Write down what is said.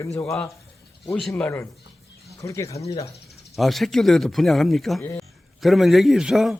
염소가 50만 원 그렇게 갑니다. 아, 새끼도 여기도 분양합니까? 예. 그러면 여기서